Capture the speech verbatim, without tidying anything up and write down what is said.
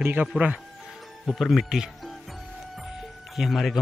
लकड़ी का पूरा ऊपर मिट्टी। ये हमारे गाँव।